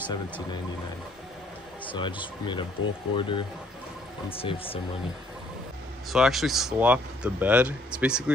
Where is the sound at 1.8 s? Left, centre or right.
Centre.